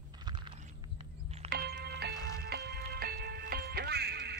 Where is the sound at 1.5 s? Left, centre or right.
Right.